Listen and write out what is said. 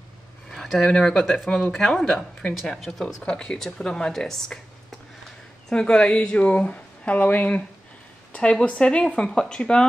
I don't even know where I got that from, a little calendar printout, which I thought was quite cute to put on my desk. So we've got our usual Halloween table setting from Pottery Barn.